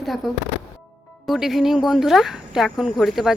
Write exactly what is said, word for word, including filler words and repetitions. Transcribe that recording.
থাকো। Good evening বন্ধুরা। তো এখন ঘড়িতে বাজে।